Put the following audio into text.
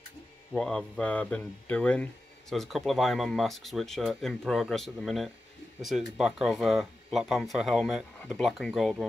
What I've been doing. So there's a couple of Iron Man masks which are in progress at the minute. This is the back of a Black Panther helmet, the black and gold one.